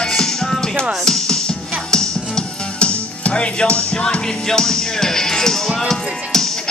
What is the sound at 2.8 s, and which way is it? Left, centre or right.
Music, left.